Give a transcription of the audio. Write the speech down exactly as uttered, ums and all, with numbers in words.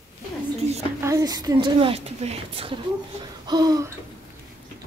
Ən üstüncü mərtəbəyə çıxırıq. Oh.